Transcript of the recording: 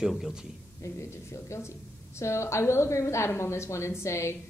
Feel guilty. Maybe they did feel guilty. So I will agree with Adam on this one and say